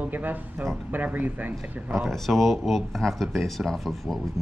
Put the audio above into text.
Give us, so whatever you think, it's your call. Okay, so we'll have to base it off of what we can.